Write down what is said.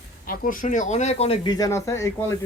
আকর্ষণীয় অনেক অনেক ডিজাইন আছে এই কোয়ালিটি।